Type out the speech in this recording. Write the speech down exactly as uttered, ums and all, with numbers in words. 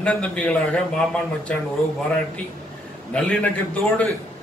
அண்ணன் தம்பிகளாக மாமான் மச்சான் உறவு பாராட்டி நல்லிணக்கத்தோடு.